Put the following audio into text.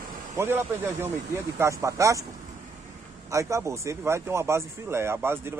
Quando ele aprender a geometria de casco para casco, aí acabou. Ele vai ter uma base filé. A base dele.